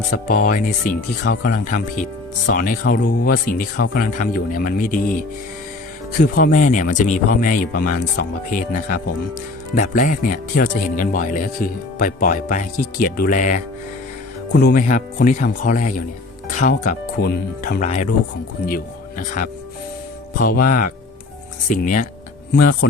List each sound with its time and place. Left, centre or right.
0.1 s speech: left
6.1 s speech: left
19.4 s speech: left